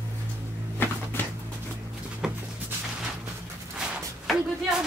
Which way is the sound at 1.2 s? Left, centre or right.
Left.